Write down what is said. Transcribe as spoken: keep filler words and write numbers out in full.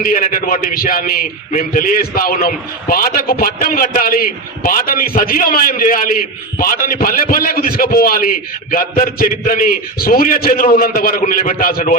అనేటటువంటి విషయాన్ని మేము తెలియజేస్తా ఉన్నాం. పాటకు పట్టం కట్టాలి, పాటని సజీవమయం చేయాలి, పాటని పల్లె పల్లెకు తీసుకుపోవాలి, గద్దర్ చరిత్రని సూర్యచంద్రులు ఉన్నంత వరకు నిలబెట్టాల్సినటువంటి.